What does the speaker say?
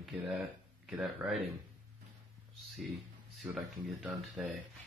Get at writing. See what I can get done today.